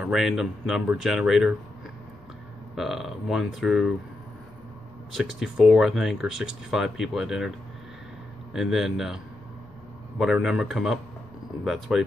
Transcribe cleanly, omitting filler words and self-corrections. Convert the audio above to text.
Random number generator, 1 through 64, I think, or 65 people had entered, and then whatever number come up, that's what he